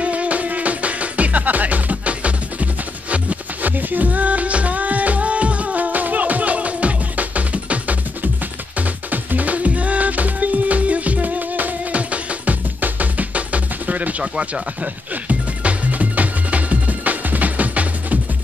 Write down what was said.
If you love inside, you don't have to be afraid. Rhythm track, watch out.